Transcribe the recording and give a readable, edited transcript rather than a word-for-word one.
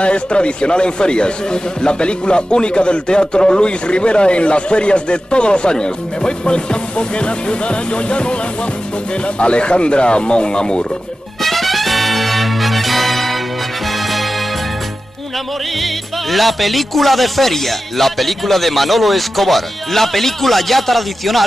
Es tradicional en ferias. La película única del Teatro Luis Rivera en las ferias de todos los años. Me voy pa'l campo que la ciudad yo ya no la aguanto, que la Alejandra Mon Amour. La película de feria. La película de Manolo Escobar. La película ya tradicional.